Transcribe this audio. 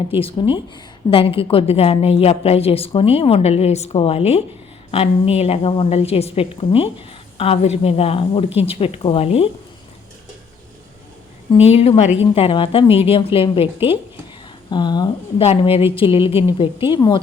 తీసుకుని దానికి కొద్దిగా నెయ్యి అప్లై చేసుకొని ఉండలు చేసుకోవాలి. అన్నీ ఇలాగ ఉండలు చేసి పెట్టుకుని ఆవిరి మీద ఉడికించి పెట్టుకోవాలి. నీళ్లు మరిగిన తర్వాత మీడియం ఫ్లేమ్ పెట్టి దాని మీద చిల్లులు గిన్నె పెట్టి మూత.